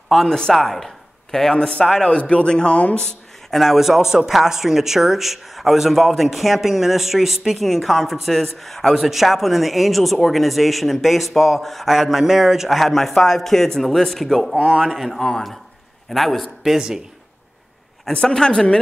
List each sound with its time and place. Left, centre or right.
0.3 s speech: centre
3.1 s speech: centre
16.7 s speech: centre
18.1 s speech: centre